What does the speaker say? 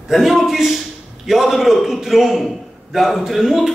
Danilo Kiš je odabrao tu traumu da u trenutku